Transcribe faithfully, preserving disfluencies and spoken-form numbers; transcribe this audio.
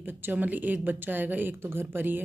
बच्चा मतलब एक बच्चा आएगा, एक तो घर पर ही है।